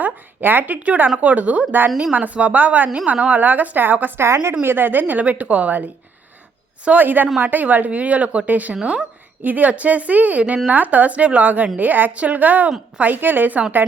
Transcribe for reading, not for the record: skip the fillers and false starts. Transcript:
Attitude అనకూడదు దాన్ని, మన స్వభావాన్ని మనం అలాగా ఒక స్టాండర్డ్ మీద అదే నిలబెట్టుకోవాలి. సో ఇదనమాట ఇవాళ వీడియోలో కొటేషను. ఇది వచ్చేసి నిన్న థర్స్డే వ్లాగ్ అండి. యాక్చువల్గా 5K లేసాం, 10.